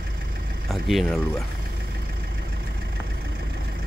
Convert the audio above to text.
Aquí en el lugar.